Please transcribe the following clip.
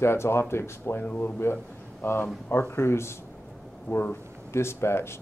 Stats, I'll have to explain it a little bit. Our crews were dispatched.